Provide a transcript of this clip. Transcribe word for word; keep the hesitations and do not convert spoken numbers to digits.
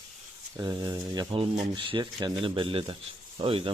E, yapılmamış yer kendini belli eder. O yüzden.